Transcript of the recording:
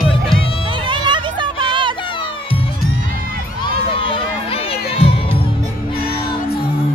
I love you so much!